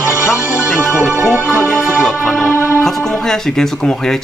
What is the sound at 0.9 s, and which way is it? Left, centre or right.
Music, centre.